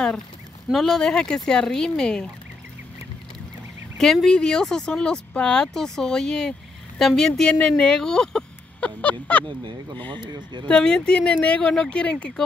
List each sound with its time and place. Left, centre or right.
0.7 s speech: centre
4.0 s a woman's voice: centre
9.9 s speech: left
10.2 s speech: right
10.7 s speech: centre